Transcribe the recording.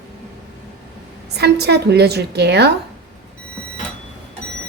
3차 돌려줄게요.